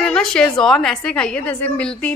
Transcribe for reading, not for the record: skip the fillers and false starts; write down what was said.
ना शेजवान ऐसे खाई है जैसे मिलती।